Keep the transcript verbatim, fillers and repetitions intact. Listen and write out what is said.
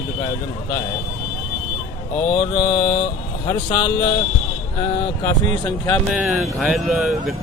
का आयोजन होता है और हर साल काफ़ी संख्या में घायल व्यक्ति।